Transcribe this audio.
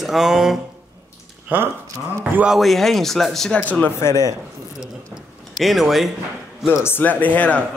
On. Huh? You always hating, slap the shit out your little fat ass. Anyway, look, slap the head out.